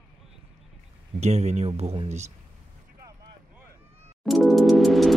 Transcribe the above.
Bienvenue au Burundi.